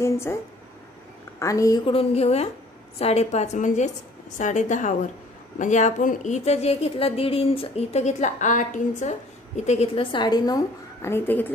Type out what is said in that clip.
Inch आणि इकडून घेऊया 5.5 म्हणजेच 10.5वर. म्हणजे आपण इथं जे घेतला 1.5 इंच, इथं घेतला 8 इंच, इथं घेतलं 9.5 आणि इथं घेतलं.